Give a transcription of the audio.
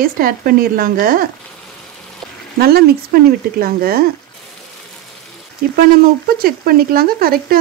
Paste add பண்ணிடலாங்க. நல்லா mix பண்ணி விட்டுக்கலாங்க. இப்போ நம்ம உப்பு செக் பண்ணிக்கலாங்க. கரெக்டாக.